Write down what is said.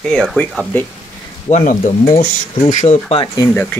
Okay, a quick update. One of the most crucial part in the